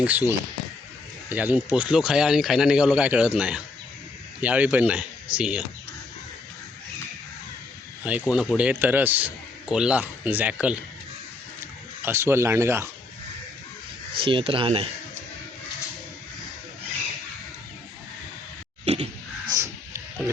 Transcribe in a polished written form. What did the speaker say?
सून. म्हणजे अजून पोचलो खया आणि खायना निघालो काय कळत नाही. यावेळी पण नाही सिंह. हा कोण पुढे तरस, कोल्हा, जॅकल, अस्वल, लांडगा. सिंह तर हा नाही.